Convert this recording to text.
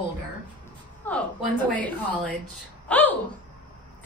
Older. Oh. One's away at college. Oh.